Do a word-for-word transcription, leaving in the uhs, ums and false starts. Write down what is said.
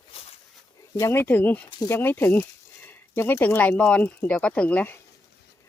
ยังไม่ถึงยังไม่ถึง ยังไม่ถึงไหลบอลเดี๋ยวก็ถึงแล้ว